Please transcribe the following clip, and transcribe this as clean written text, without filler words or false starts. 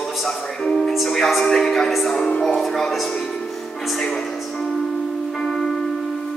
Of suffering. And so we ask that you guide us out all throughout this week and stay with us.